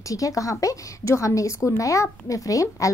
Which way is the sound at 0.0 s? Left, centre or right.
Left.